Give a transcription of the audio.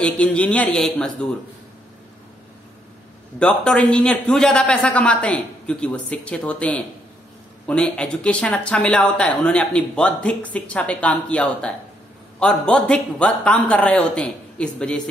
एक इंजीनियर या एक मजदूर? डॉक्टर इंजीनियर क्यों ज्यादा पैसा कमाते हैं? क्योंकि वो शिक्षित होते हैं, उन्हें एजुकेशन अच्छा मिला होता है, उन्होंने अपनी बौद्धिक शिक्षा पे काम किया होता है और बौद्धिक काम कर रहे होते हैं, इस वजह से।